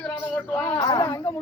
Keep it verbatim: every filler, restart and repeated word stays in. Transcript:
ரதம் ஓட்டுவான். அங்க.